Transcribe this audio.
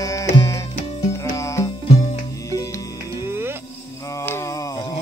Ra.